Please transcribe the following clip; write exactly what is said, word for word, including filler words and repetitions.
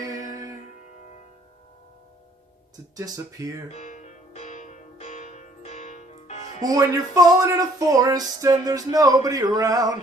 To disappear. When you're falling in a forest and there's nobody around.